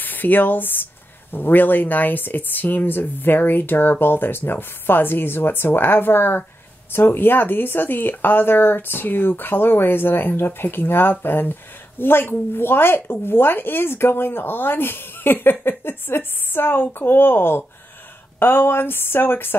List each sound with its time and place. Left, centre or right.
0.0 s speech: left